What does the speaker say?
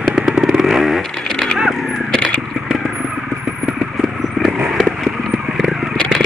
(no speech)